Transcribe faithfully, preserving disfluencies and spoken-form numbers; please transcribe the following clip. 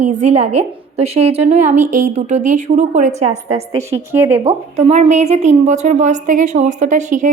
Easy লাগে। তো সেই জন্যই আমি এই দুটো দিয়ে শুরু করেছি, আস্তে আস্তে শিখিয়ে দেবো। তোমার মেয়ে যে তিন বছর বয়স থেকে সমস্তটা শিখে।